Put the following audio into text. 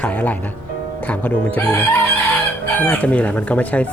ขายอะไรนะ ถามเขาดูมันจะมีไหม น่าจะมีแหละมันก็ไม่ใช่